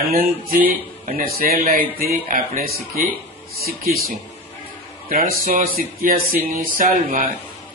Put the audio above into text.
આનંદથી અને સહેલાઈથી આપણે શીખીશું. 387ની સાલમાં.